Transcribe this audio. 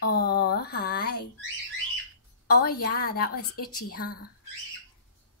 Oh, hi. Oh, yeah, that was itchy, huh?